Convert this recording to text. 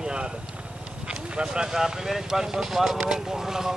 Vai pra cá, primeiro a gente vai no santuário, no retorno Vila Nova.